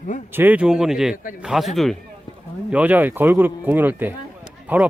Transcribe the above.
제일 좋은 건 이제 가수들 여자 걸그룹 공연할 때 바로.